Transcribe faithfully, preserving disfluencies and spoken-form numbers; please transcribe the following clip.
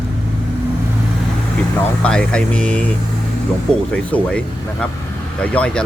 ปิดน้องไปใครมีหลวงปู่สวยๆนะครับ จะย่อยจะ